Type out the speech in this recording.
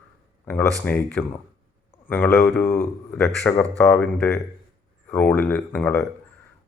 നിങ്ങളെ സ്നേഹിക്കുന്നു. നിങ്ങളെ ഒരു രക്ഷകർത്താവിന്റെ റോളിൽ നിങ്ങളെ.